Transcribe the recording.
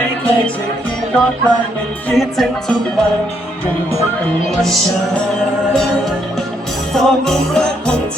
เคยจะคิดก็กลายเป็นคิดถึงทุกวันหรือว่าตัวฉัน ตกหลุมรักของ